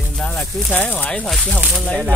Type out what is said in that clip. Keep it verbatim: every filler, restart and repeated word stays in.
Đó là cứ thế mà ấy thôi chứ không có lấy.